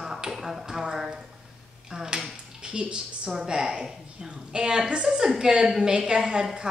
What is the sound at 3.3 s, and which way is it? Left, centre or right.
A woman's voice, centre.